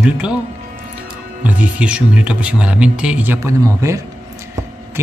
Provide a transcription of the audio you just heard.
Minutos, unos 18 minutos aproximadamente, y ya podemos ver que